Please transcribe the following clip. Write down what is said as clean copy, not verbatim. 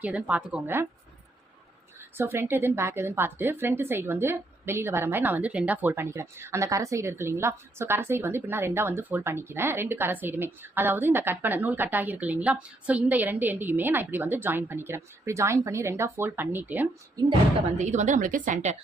எதுன்னு பார்த்துக்கோங்க. So front எதுன்னு பேக் எதுன்னு பார்த்துட்டு ஃப்ரண்ட் சைடு வந்து வெளியில் வர மாதிரி நான் வந்து ரெண்டாக ஃபோல்ட் பண்ணிக்கிறேன். அந்த கரை சைடு இருக்கு இல்லைங்களா? ஸோ கரை சைடு வந்து இப்படி நான் ரெண்டாக வந்து ஃபோல்ட் பண்ணிக்கிறேன். ரெண்டு கரை சைடுமே, அதாவது இந்த கட் பண்ண நூல் கட் ஆகி இருக்கு இல்லைங்களா? ஸோ இந்த ரெண்டு எண்டையுமே நான் இப்படி வந்து ஜாயின் பண்ணிக்கிறேன். இப்படி ஜாயின் பண்ணி ரெண்டாக ஃபோல்ட் பண்ணிட்டு இந்த இடத்த வந்து இது வந்து நம்மளுக்கு சென்டர்.